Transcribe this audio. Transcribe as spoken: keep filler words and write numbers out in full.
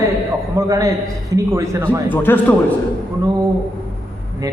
অসমৰ কাৰণে যিখিনি কৰিছে নহয়, যথেষ্ট কৰিছে। কোনো।